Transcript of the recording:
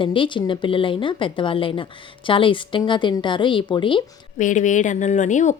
అండి, చిన్నపిల్లలైనా పెద్దవాళ్ళైనా చాలా ఇష్టంగా తింటారు ఈ పొడి. వేడి వేడి అన్నంలోని ఒక